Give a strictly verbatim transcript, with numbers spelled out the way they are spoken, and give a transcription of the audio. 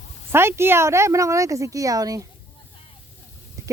ใส่เกี่ยวได้ไม่ต้องอะไรก็สิเกี่ยวนี่